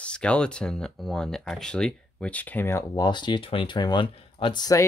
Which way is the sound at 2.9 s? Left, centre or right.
Left.